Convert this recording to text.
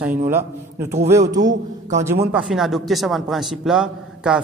Nou la, nou trouve otour, kan dimoun pa finn adopte sa bann prinsip la,